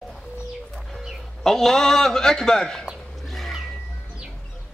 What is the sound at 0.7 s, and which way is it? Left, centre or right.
Bird, centre.